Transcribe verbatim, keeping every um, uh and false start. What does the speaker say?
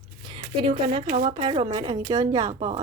ไปดูกันนะคะว่าไพ่ Romance Angel อยากบอก